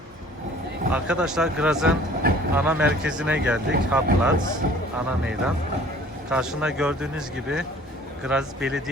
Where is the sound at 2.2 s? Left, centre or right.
Right.